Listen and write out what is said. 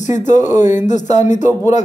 हिंदुस्तानी तो पूरा।